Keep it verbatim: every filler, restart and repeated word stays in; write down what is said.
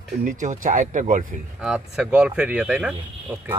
নিচে হচ্ছে আরেকটা গলফ ফিল্ড। আচ্ছা, গলফ এরিয়া, তাই না? ওকে।